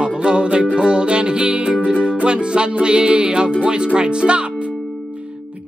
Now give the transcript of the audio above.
Below they pulled and heaved, when suddenly a voice cried, "Stop!" The